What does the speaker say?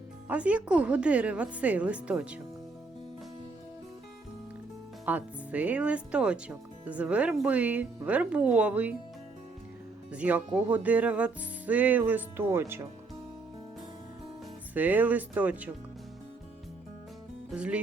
А з якого дерева цей листочок? А цей листочок з верби, вербовий. З якого дерева цей листочок? Цей листочок з